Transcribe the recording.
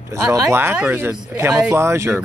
Is it all black or is it camouflage? Or?